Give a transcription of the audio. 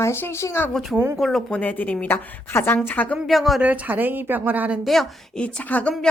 싱싱하고 좋은 걸로 보내드립니다. 가장 작은 병어를 자랭이 병어를 하는데요. 이 작은